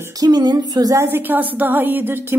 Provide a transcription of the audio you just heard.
Kiminin sözel zekası daha iyidir,